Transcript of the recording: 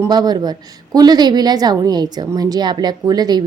कुटुंबाबरोबर कुलदेवीला जाऊन यायचं. म्हणजे आपल्या कुलदेवी.